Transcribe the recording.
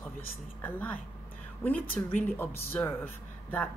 Obviously a lie. We need to really observe that.